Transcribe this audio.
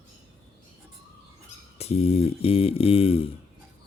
TEE.